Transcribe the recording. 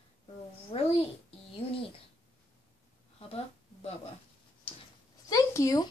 Really unique Hubba Bubba. Thank you.